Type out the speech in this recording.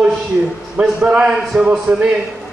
Площі ми збираємося восени.